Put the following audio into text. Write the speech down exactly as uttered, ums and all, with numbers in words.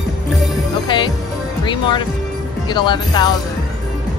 Okay, three more to get eleven thousand.